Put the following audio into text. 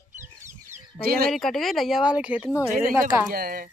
लैया मेरी कट गई, लैया वाले खेत में हो रही मक्का।